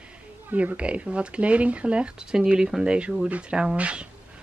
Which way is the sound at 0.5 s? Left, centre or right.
Right.